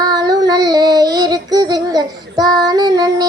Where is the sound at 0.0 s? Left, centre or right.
Centre.